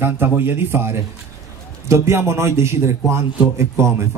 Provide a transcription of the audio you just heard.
Tanta voglia di fare. Dobbiamo noi decidere quanto e come fare.